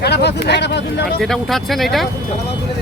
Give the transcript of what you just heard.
আর যেটা উঠাচ্ছেন এটা?